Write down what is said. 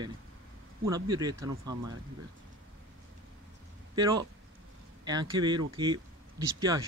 Una birretta non fa male d'inverno. Però è anche vero che dispiace.